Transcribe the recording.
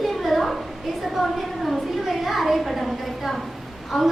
தான் ஏசப்பா வந்து என்ன பண்ணாங்க, சிலுவையில் அறையப்பட்டாங்க, கரெக்டா? அவங்க.